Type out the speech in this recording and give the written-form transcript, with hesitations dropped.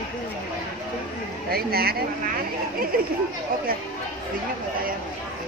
Đấy, lá đấy. Ok, dính vào tay em.